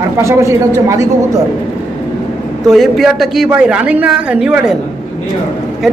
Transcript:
আর পাশাপাশি এটা হচ্ছে মাদি কবুতর। তো এই পেয়ারটা কি ভাই রানিং না নিউ আডেল?